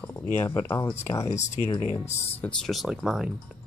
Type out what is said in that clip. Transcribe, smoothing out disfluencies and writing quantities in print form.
Yeah, but all its guys teeter dance. It's just like mine.